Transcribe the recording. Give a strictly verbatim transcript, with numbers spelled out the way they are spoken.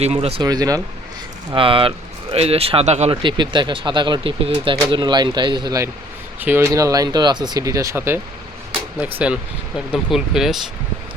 Remote আছে original. আর এই যে সাদা কালো টিভির দেখা, সাদা কালো টিভি দেখার জন্য লাইনটা, এই যে লাইন, সেই অরিজিনাল লাইনটাও আছে সিডিটার সাথে, দেখছেন, একদম ফুল ফ্রেশ।